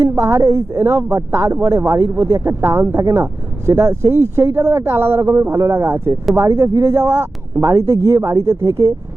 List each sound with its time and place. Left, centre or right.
0.1 s speech: right